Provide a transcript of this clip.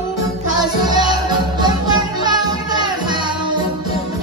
Thời xưa.